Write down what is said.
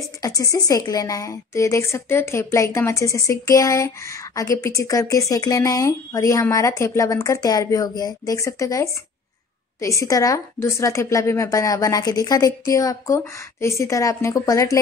अच्छे से सेक लेना है। तो ये देख सकते हो थेपला एकदम अच्छे से सिक गया है। आगे पीछे करके सेक लेना है और ये हमारा थेपला बनकर तैयार भी हो गया है, देख सकते हो गाइस। तो इसी तरह दूसरा थेपला भी मैं बना के दिखा देखती हूँ आपको। तो इसी तरह अपने को पलट ले।